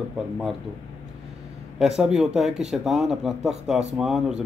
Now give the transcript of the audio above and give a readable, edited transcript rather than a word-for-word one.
पर मार दो। ऐसा भी होता है कि शैतान अपना तख्त आसमान और।